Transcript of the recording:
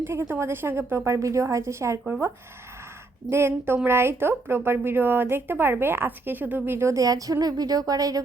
থেকে তোমাদের সঙ্গে প্রপার ভিডিও হয়তো শেয়ার করব। দেন তোমরাই তো প্রপার ভিডিও দেখতে পারবে। আজকে শুধু ভিডিও দেওয়ার জন্য ভিডিও করা।